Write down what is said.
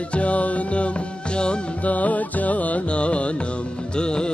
Canım canda cananımdır.